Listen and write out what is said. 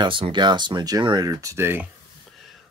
Have some gas in my generator today.